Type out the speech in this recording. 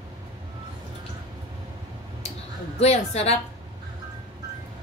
Agoy, ang sarap.